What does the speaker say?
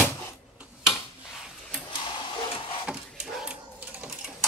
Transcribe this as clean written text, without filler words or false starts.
(no speech)